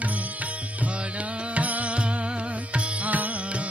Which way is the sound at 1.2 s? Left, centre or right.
Right.